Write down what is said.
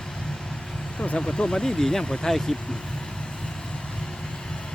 โทรศัพท์ก็โทรมาดีๆยามข่อยถ่ายคลิป